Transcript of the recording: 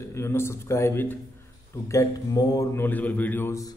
Subscribe it to get more knowledgeable videos.